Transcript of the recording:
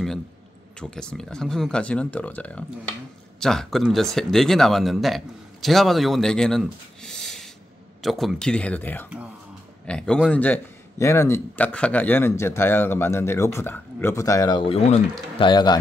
좋겠습니다. 상품 가치는 떨어져요. 네. 자, 그럼 이제 4개 남았는데 제가 봐도 요거 4개는 조금 기대해도 돼요. 예, 요거는 이제 얘는 딱하가 얘는 이제 다이아가 맞는데 러프다. 러프 다이아라고 요거는 다이아가.